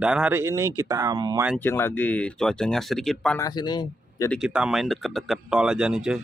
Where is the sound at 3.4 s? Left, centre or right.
Centre.